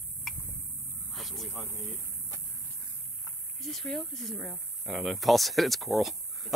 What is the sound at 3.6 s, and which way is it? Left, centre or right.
Speech, centre.